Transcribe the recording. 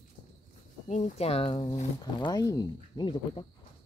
ミミちゃん、かわいい。ミミどこ行った？